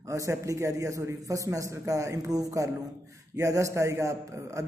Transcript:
Supply कह दिया, sorry, first semester का इम्प्रूव कर लूँ या जस्ट लाइक आप।